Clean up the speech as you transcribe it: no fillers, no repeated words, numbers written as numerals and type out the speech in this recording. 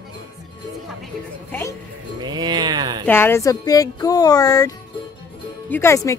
See how big it is, okay? Man. That is a big gourd. You guys make